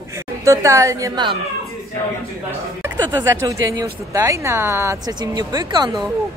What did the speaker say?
Totalnie mam. Kto to zaczął dzień już tutaj na trzecim dniu Pyrkonu?